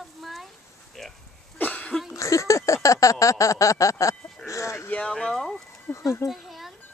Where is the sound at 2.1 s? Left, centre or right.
Left.